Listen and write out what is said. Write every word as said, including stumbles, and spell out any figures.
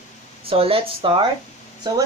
So let's start. So